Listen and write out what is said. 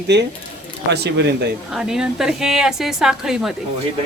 ते 500 पर्यंत आहेत. आणि नंतर हे असे साखळीमध्ये. हो, हे.